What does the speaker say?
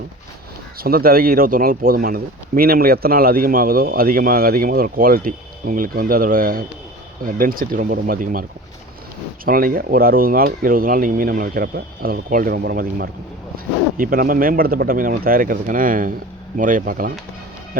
சொந்த தேவைக்கு 21 நாள் போதுமானது. மீன் அமிலம் எத்தனை நாள் அதிகமாகுதோ அதிகமாக அதிகமாக அதோட குவாலிட்டி உங்களுக்கு வந்து அதோட டென்சிட்டி ரொம்ப ரொம்ப அதிகமாக இருக்கும். ஸோ அதனால் நீங்கள் ஒரு 60 நாள் 70 நாள் நீங்கள் மீன் அமிலம் வைக்கிறப்ப அதோட குவாலிட்டி ரொம்ப ரொம்ப அதிகமாக இருக்கும். இப்போ நம்ம மேம்படுத்தப்பட்ட மீன் அமிலம் தயாரிக்கிறதுக்கான முறையை பார்க்கலாம்.